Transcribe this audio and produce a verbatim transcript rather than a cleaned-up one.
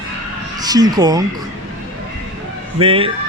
King Kong ve